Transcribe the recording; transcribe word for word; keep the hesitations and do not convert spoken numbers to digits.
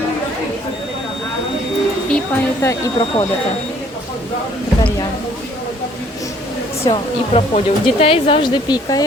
Піпаєте і проходите. Тепер я. Все, і проходжу. Дітей завжди пікає.